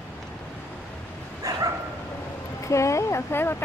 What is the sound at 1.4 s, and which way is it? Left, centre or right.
Dog, right.